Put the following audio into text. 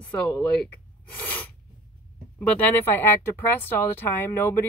So, like, but then if I act depressed all the time, nobody